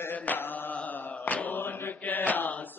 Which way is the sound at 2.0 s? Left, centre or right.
Left.